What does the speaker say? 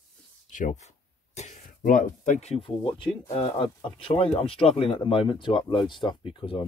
shelf. Right, well, thank you for watching. I've tried. I'm struggling at the moment to upload stuff because